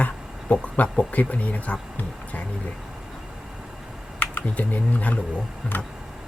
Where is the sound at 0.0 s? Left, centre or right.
Left.